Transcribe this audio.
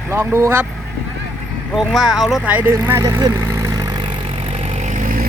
ลองดูครับ ธงว่าเอารถไถดึงน่าจะขึ้น